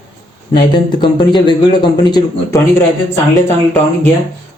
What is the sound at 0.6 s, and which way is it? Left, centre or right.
A man's voice, centre.